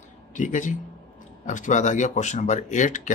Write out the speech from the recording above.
ठीक है जी। अब इसके बाद आ गया क्वेश्चन नंबर 8।